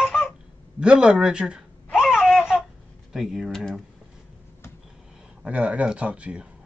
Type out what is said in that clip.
Good luck, Richard. Thank you, Abraham. I gotta talk to you.